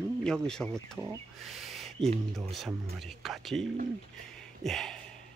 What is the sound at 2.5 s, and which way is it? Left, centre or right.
Speech, centre.